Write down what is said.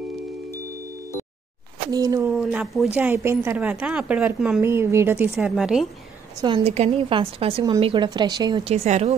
నేను నా పూజ అయిపోయిన తర్వాత అప్పటి వరకు మమ్మీ వీడియో తీశారు మరి. సో అందుకని ఫాస్ట్ ఫాస్ట్గా మమ్మీ కూడా ఫ్రెష్ అయ్యి వచ్చేసారు.